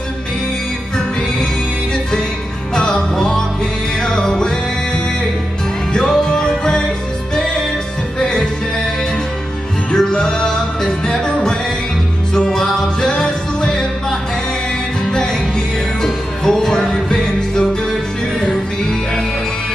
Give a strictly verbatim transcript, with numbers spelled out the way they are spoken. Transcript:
To me, for me to think of walking away. Your grace has been sufficient. Your love has never waned. So I'll just lift my hands and thank you, for you've been so good to me.